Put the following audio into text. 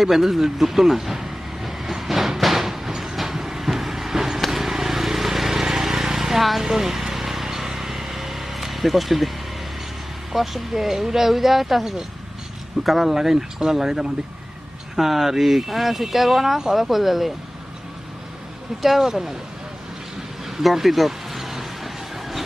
ঢুকতো না। হ্যাঁ, দে কষ্ট দে, কষ্ট দে, উড়া উড়া একটা আছে। কালার লাগাই না, কালার লাগাই দাম দে। আরে হ্যাঁ, সুইটার না, কলা করলে সুইটার কত না। ধর তুই ধর।